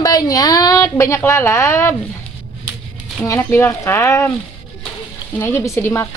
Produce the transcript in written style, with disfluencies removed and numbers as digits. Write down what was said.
Banyak, banyak lalap. Yang enak dimakan. Ini aja bisa dimakan.